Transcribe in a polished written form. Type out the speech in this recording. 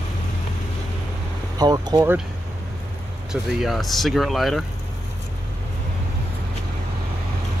The power cord to the cigarette lighter.